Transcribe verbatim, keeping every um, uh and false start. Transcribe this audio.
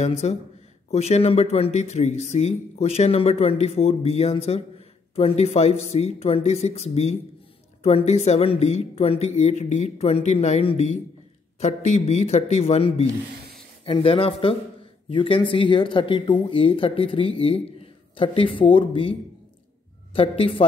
Answer. Question number twenty-three C. Question number twenty-four B answer. twenty-five C, twenty-six B, twenty-seven D, twenty-eight D, twenty-nine D, thirty B, thirty-one B. And then after you can see here thirty-two A, thirty-three A, thirty-four B, thirty-five.